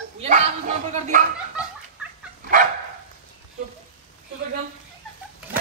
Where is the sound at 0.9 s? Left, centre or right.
Centre.